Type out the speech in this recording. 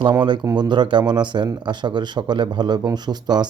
আসসালামু আলাইকুম বন্ধুরা, কেমন আছেন? আশা করি সকলে ভালো এবং সুস্থ আছেন।